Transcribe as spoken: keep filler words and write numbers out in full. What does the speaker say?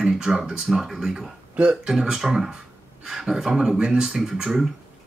Any drug that's not illegal. They're never strong enough. Now, if I'm going to win this thing for Drew,